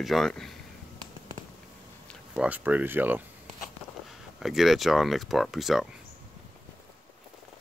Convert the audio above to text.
Joint. Before I spray this yellow. I get at y'all next part. Peace out.